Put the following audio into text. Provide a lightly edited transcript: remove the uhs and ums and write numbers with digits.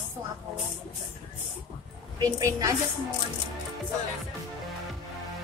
Langsung aku print-print aja semuanya.